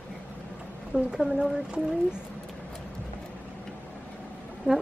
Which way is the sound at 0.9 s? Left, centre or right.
Centre.